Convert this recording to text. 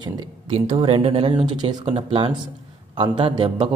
దీంతో 2 నెలల నుంచి చేసుకున్న ప్లాన్స్ అంతా దెబ్బకు.